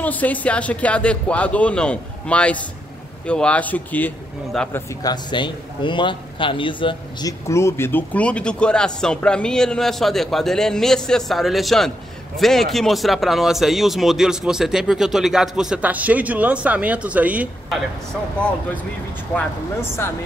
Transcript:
Não sei se acha que é adequado ou não, mas eu acho que não dá pra ficar sem uma camisa de clube, do clube do coração. Pra mim ele não é só adequado, ele é necessário. Alexandre, vem aqui mostrar pra nós aí os modelos que você tem, porque eu tô ligado que você tá cheio de lançamentos aí. Olha, São Paulo 2024, lançamento.